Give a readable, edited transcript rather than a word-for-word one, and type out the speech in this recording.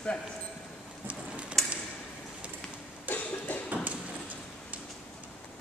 Fence.